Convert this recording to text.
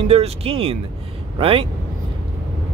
Their skin, right?